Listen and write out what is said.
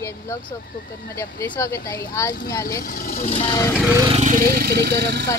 Blogs of कोकणमध्ये आपले स्वागत आहे. आज मी आले पुन्हा इकडे गरम पाणी.